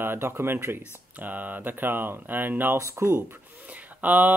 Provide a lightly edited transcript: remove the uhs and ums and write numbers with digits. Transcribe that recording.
documentaries, The Crown, and now Scoop.